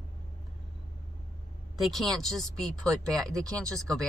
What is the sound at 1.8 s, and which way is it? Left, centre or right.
Speech, centre.